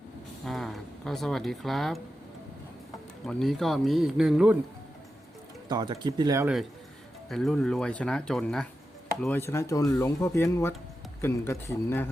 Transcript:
ก็สวัสดีครับ วันนี้ก็มีอีกหนึ่งรุ่น ต่อจากคลิปที่แล้วเลย เป็นรุ่นรวยชนะจนนะ รวยชนะจนหลวงพ่อเพี้ยนวัดกึ่นกฐินนะ